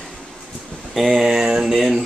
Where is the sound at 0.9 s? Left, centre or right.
Centre.